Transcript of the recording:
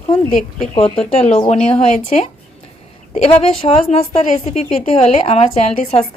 দেখুন দেখতে কতটা লোভনীয় হয়েছে। এভাবে সহজ নাস্তার রেসিপি পেতে হলে আমার চ্যানেলটি সাবস্ক্রাইব।